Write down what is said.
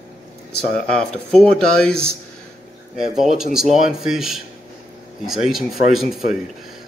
So after 4 days, our Volitans lionfish, he's eating frozen food.